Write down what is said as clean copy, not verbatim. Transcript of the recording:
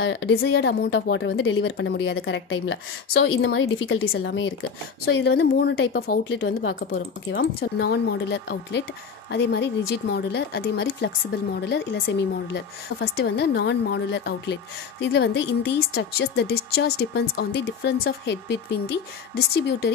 Desired amount of water வந்து deliver பண்ண முடியாது கரெக்ட் டைமில். ஸோ இந்த மாதிரி டிஃபிகல்ட்டிஸ் எல்லாமே இருக்குது. ஸோ இதில் வந்து மூணு type of outlet வந்து பார்க்க போகிறோம், ஓகேவா? ஸோ நான் மாடுலர் அவுட்லெட், அதே மாதிரி ரிஜிட் மாடுலர், அதே மாதிரி ஃப்ளெக்சிபிள் மாடுலர் இல்லை semi modular. First வந்து நான் மாடுலர் அவுட்லெட். இதில் வந்து in the structures the discharge depends on the difference of head between the distributary.